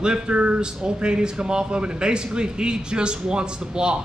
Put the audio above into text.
Lifters, oil paintings come off of it, and basically he just wants the block.